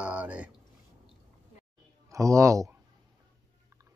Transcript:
Hello.